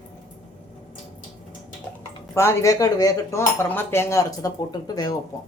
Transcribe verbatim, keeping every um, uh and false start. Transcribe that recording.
பாதி வேக்காடு வேகட்டும். அப்புறமா தேங்காய் அரைச்சதை போட்டுக்கிட்டு வேக வைப்போம்.